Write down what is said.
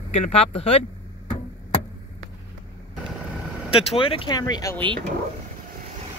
Gonna pop the hood. The Toyota Camry LE.